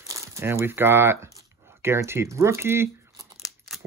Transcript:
And we've got guaranteed rookie.